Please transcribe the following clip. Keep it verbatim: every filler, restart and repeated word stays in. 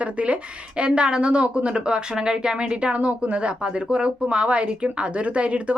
പാത്രത്തിൽ എന്താണെന്ന് നോക്കുന്നുണ്ട്. ഭക്ഷണം കഴിക്കാൻ വേണ്ടിയിട്ടാണ് നോക്കുന്നത്. അപ്പം അതിൽ കുറേ ഉപ്പുമാവായിരിക്കും. അതൊരു തരി എടുത്ത്.